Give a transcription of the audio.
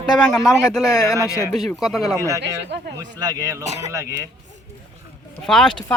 একটা ব্যাংক নাম খাইতে এনা সে বেশি কথা গেলাম না। লাগে, মুছ লাগে, লবণ লাগে। ফার্স্ট।